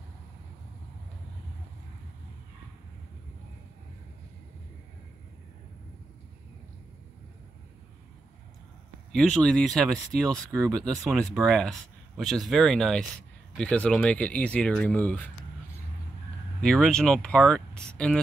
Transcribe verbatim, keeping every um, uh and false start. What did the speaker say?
Usually these have a steel screw, but this one is brass, which is very nice because it'll make it easy to remove. The original parts in this